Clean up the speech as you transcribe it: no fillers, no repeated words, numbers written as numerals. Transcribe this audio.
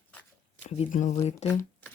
Відновити.